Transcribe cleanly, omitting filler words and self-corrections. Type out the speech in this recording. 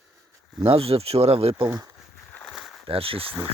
У нас вже вчора випав перший сніг.